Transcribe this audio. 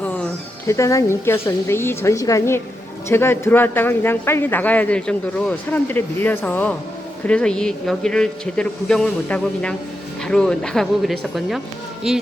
대단한 인기였었는데 이 전시관이 제가 들어왔다가 그냥 빨리 나가야 될 정도로 사람들이 밀려서 그래서 여기를 제대로 구경을 못하고 그냥 바로 나가고 그랬었거든요. 이